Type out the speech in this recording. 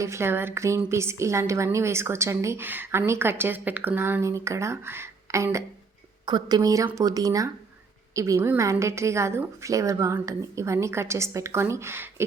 Cauliflower, green peas ఇలాంటివన్నీ వేసుకోవచ్చండి. అన్నీ కట్ చేసి పెట్టుకున్నాను నేను ఇక్కడ. అండ్ కొత్తిమీర, పుదీనా ఇవేమి మ్యాండేటరీ కాదు, ఫ్లేవర్ బాగుంటుంది. ఇవన్నీ కట్ చేసి పెట్టుకొని.